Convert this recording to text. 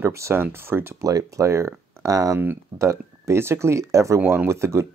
100% free-to-play player, and that basically everyone with a good